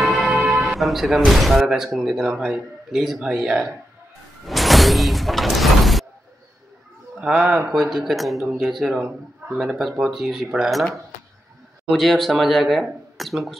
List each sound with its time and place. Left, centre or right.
0.0 s music: centre
0.7 s speech: centre
4.5 s a sound: centre
7.2 s speech: centre
9.4 s a sound: right
9.8 s speech: centre